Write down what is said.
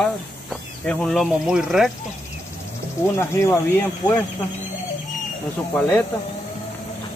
Es un lomo muy recto, una jiba bien puesta en su paleta.